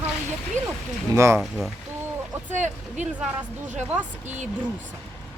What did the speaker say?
Як він оттуда, то оце він зараз дуже вас і бруса.